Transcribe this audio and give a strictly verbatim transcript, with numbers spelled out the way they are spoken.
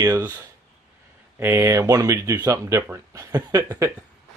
Is and wanted me to do something different.